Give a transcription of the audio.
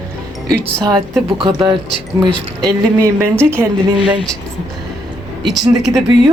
3 saatte bu kadar çıkmış. Ellemeyin bence, kendiliğinden çıksın. İçindeki de büyüyor.